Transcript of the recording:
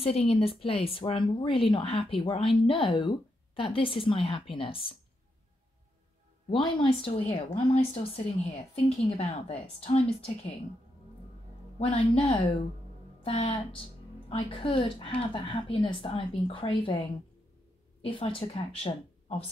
Sitting in this place where I'm really not happy, where I know that this is my happiness? Why am I still here? Why am I still sitting here thinking about this? Time is ticking. When I know that I could have that happiness that I've been craving if I took action of